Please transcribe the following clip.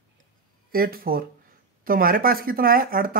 84। तो हमारे पास कितना है?